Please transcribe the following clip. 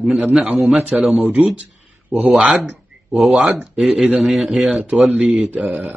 من أبناء عمومتها لو موجود وهو عدل، إذن هي تولي.